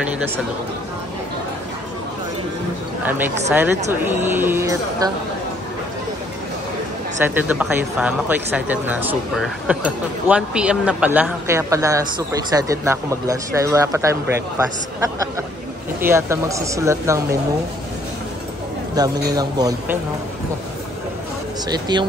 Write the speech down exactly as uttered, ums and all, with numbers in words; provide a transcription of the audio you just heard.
Nila sa loob. I'm excited to eat. Excited na ba kayo, fam? Ako excited na, super. one p m na pala, kaya pala super excited na ako mag-lunch dahil wala pa tayong breakfast. Ito yata magsusulat ng menu. Dami nilang ballpen, no? So ito yung